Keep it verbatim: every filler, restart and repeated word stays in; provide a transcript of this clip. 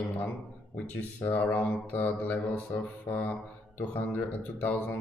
One, which is uh, around uh, the levels of uh, two hundred, two thousand.